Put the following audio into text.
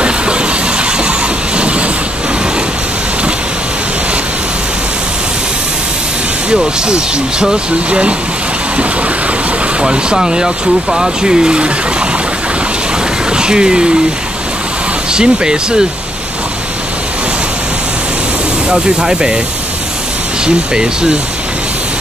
又是洗车时间，晚上要出发去新北市，要去台北新北市。